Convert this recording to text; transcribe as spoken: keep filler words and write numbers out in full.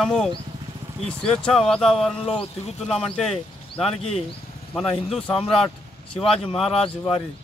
మనము ఈ స్వేచ్ఛా వాతావరణంలో తిరుగుతున్నామంటే దానికి మన హిందూ సామ్రాట్ శివాజీ మహారాజ్ వారి.